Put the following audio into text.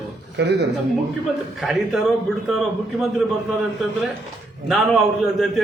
ಕರೆದಿದ್ದಾರೆ. ನಮ್ಮ ಮುಖ್ಯಮಂತ್ರಿ ಕರೀತಾರೋ ಬಿಡ್ತಾರೋ, ಮುಖ್ಯಮಂತ್ರಿ ಬರ್ತಾರೆ ಅಂತಂದರೆ ನಾನು ಅವ್ರ ಜೊತೆ.